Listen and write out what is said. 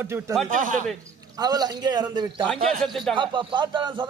பட்டுவிட்டது. அவள் அங்கே இறந்து விட்டாள். அங்கே செத்துட்டாங்க. அப்ப பார்த்தாலும்.